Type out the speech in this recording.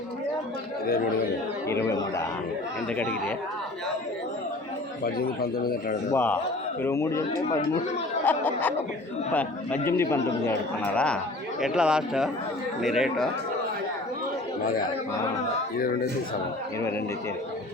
23,000. 23? ఎంత కడిగితే? 18, 19 అట్లా అడుగుతారు. బా, 23 చెప్తే 13, 18, 19 అడుగుతున్నారా? ఎట్లా లాస్ట్ మీ రేటు? మాదా? 22 అయితే ఇస్తాము. 22 అయితే.